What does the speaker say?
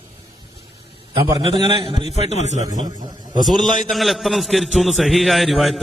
ഞാൻ പറഞ്ഞത് ഇങ്ങനെ ബ്രീഫായിട്ട് മനസ്സിലാക്കണം. റസൂലുള്ളാഹി തങ്ങൾ എത്ര നിസ്കരിച്ചു എന്ന് സഹീഹായ റിവായത്ത്.